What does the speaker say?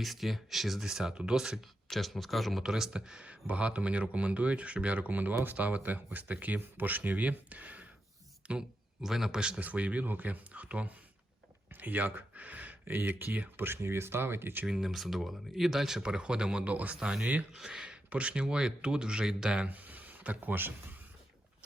260. Досить, чесно скажу, мотористи багато мені рекомендують, щоб я рекомендував ставити ось такі поршневі. Ну, ви напишете свої відгуки, хто як, які поршневі ставить і чи він ним задоволений. І далі переходимо до останньої поршневої. Тут вже йде також.